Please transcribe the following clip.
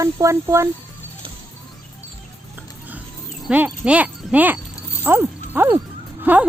นป่วนป่วน แน่แน่แน่เอาเอาเอา